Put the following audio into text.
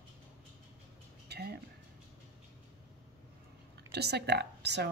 Okay, just like that. So